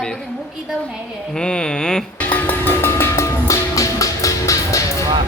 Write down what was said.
બધું મૂકી દઉં ને હારે. વાહ.